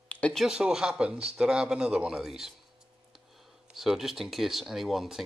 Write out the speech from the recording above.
It just so happens that I have another one of these. So just in case anyone thinks